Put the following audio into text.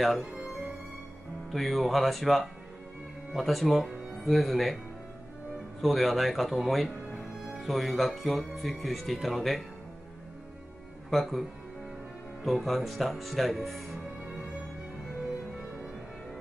あるというお話は、私も常々そうではないかと思い、そういう楽器を追求していたので、深く同感した次第です。